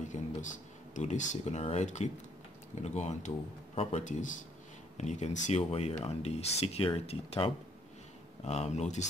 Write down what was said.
You can just do this. You're gonna right click, you're gonna go on to properties, and you can see over here on the security tab, notice.